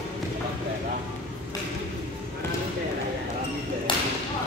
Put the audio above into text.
Walang pera. Maraming pera yan. Maraming pera.